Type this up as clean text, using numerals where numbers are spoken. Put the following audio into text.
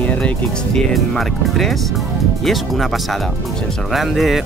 RX100 Mark III y es una pasada. Un sensor grande,